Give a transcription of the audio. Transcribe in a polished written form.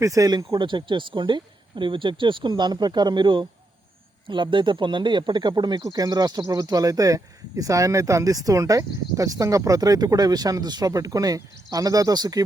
PCI link కూడా check చేసుకోండి. మరి ఇవి చెక్ చేసుకుని దాని ప్రకారం మీరు లబ్ధి అయితే పొందండి. ఎప్పటికప్పుడు మీకు కేంద్ర రాష్ట్ర ప్రభుత్వాలు అయితే ఈ సాయాన్ని అయితే అందిస్తూ ఉంటాయి. ఖచ్చితంగా ప్రతి రైతు కూడా ఈ విషయాన్ని దృష్టిలో పెట్టుకుని అన్నదాత సుఖీ.